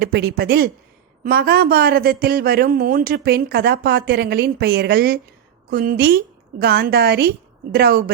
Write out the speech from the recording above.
கண்டுபிடிப்பதில் மகாபாரதத்தில் வரும் 3 பெண் கதாபாத்திரங்களின் பெயர்கள் குந்தி, காந்தாரி, திரௌபதி.